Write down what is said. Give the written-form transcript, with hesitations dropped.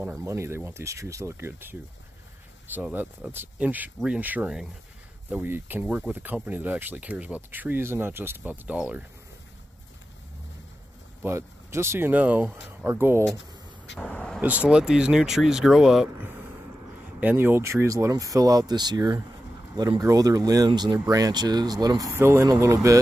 Want our money, they want these trees to look good too. So that's reinsuring that we can work with a company that actually cares about the trees and not just about the dollar. But just so you know, our goal is to let these new trees grow up and the old trees, let them fill out this year, let them grow their limbs and their branches, let them fill in a little bit.